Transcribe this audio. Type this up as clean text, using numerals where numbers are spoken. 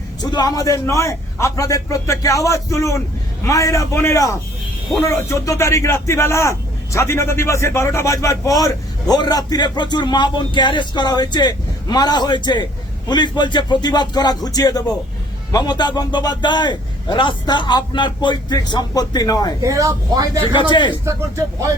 শুধু আমাদের নয়, আপনাদের প্রত্যেককে আওয়াজ তুলুন মায়েরা, বোনেরা। 15-14 তারিখ রাত্রিবেলা স্বাধীনতা দিবসের 12টা বাজবার পর ভোর রাত্রিরে প্রচুর মা বোনকে অ্যারেস্ট করা হয়েছে, মারা হয়েছে। পুলিশ বলছে প্রতিবাদ করা ঘুচিয়ে দেবো। মমতা বন্দ্যোপাধ্যায়, রাস্তা আপনার পৈতৃক সম্পত্তি নয়। এরা ভয় দেখানোর চেষ্টা করছে, ভয়।